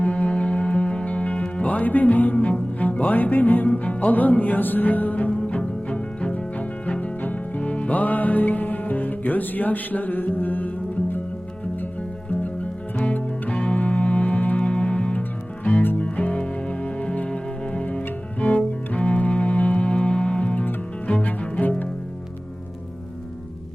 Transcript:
Vay benim, vay benim alın yazım. Vay gözyaşlarım.